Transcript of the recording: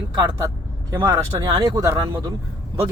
काढतात. हे महाराष्ट्राने अनेक उदाहरणांमधून.